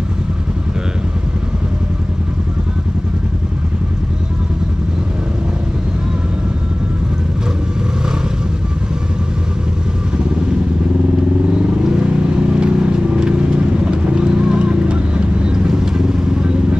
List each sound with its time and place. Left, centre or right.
11.8 s vehicle: right